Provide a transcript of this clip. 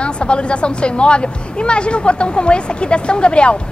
Valorização do seu imóvel. Imagina um portão como esse aqui da São Gabriel.